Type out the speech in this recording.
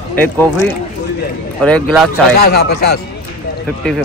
एक कॉफ़ी और एक गिलास चाय। 50, हाँ 50। 50।